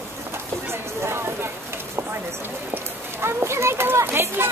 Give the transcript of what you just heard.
Can I go upstairs?